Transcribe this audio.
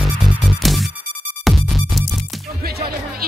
From